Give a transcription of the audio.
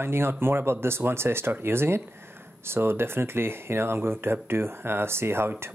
Finding out more about this once I start using it. So definitely, I'm going to have to see how it